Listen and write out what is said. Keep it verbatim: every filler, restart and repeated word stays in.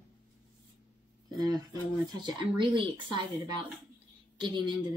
Uh, I don't wanna touch it. I'm really excited about getting into